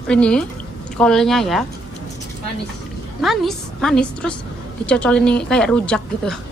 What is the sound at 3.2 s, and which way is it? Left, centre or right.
A woman's voice, centre.